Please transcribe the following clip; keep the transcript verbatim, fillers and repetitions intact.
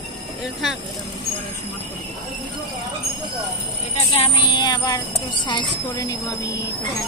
এটা থাক, এটা আমি পরে সমান করে দেবো। এটাকে আমি আবার একটু সাইজ করে নিব আমি একটুখানি।